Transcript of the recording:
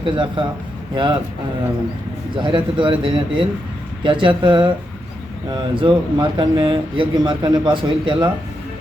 जाखा ह्या जाहिरातीद्वारे देण्यात येईल. त्याच्यात जो मार्काने, योग्य मार्काने पास होईल त्याला.